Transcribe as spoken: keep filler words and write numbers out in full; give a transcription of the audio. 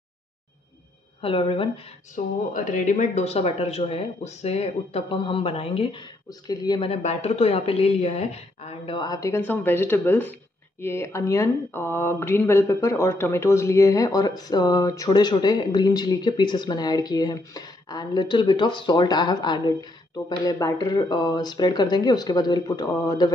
Hello everyone, so readymade dosa batter जो है उससे उत्तपम हम बनाएंगे। उसके लिए मैंने बैटर तो यहाँ पे ले लिया है and I have taken some vegetables. ये onion, green bell pepper और टमेटोज़ लिए हैं और छोटे छोटे ग्रीन चिली के पीसेस मैंने ऐड किए हैं and little bit of salt I have added. तो पहले बैटर स्प्रेड कर देंगे, उसके बाद will put the.